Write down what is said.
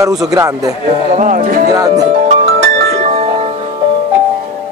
Caruso grande. Grande.